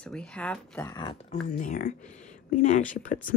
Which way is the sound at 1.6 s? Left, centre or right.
Left.